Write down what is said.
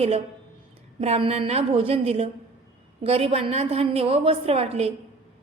केलं. ब्राह्मणांना भोजन दिलं. गरिबांना धान्य व वस्त्र वाटले.